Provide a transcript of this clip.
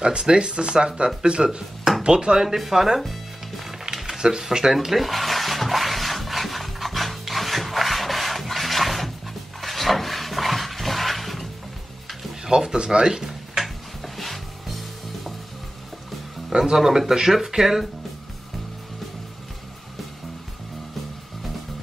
Als nächstes sagt er ein bisschen Butter in die Pfanne. Selbstverständlich. Ich hoffe, das reicht. Dann sollen wir mit der Schöpfkelle.